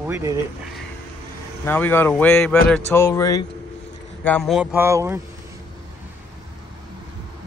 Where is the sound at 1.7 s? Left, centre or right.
Centre.